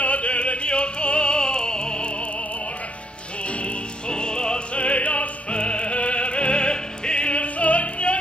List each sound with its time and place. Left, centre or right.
0.0 s music: left
4.1 s opera: left
4.7 s opera: left
7.5 s music: left